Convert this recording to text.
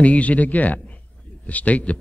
Easy to get. The State